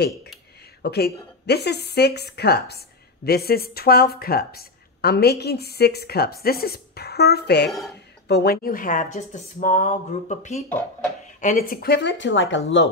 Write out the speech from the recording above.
Cake. Okay, this is 6 cups. This is 12 cups. I'm making 6 cups. This is perfect for when you have just a small group of people. And it's equivalent to like a loaf.